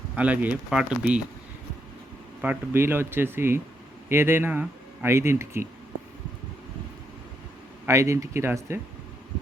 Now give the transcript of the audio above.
అలాగే part below వచ్చేసి ఏదైనా ఐదింటికి రాస్తే.